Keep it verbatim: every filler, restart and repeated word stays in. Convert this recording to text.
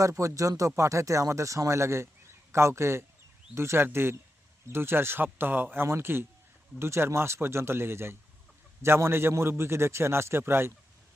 পর্যন্ত পাঠাতে আমাদের সময় লাগে কাউকে দু চার দিন, দু চার সপ্তাহ, এমনকি দু চার মাস পর্যন্ত লেগে যায়। যেমন এই যে মুরব্বিকে দেখছেন, আজকে প্রায়।